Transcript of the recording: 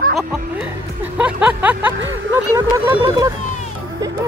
Look, look, look, look, look, look.